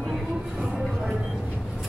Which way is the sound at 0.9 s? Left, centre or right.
Centre.